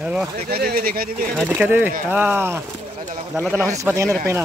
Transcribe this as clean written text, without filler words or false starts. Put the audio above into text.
Hello. Dekhai dibi, dekhai dibi. Dekhai dibi. Dal·a dal·ako sipatenga ripengrang.